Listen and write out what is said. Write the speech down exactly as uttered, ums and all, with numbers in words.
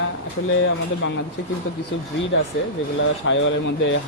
আসলে আমাদের বাংলাদেশে কিন্তু কিছু ব্রিড আছে যেগুলো সাহিওয়ালের মধ্যে।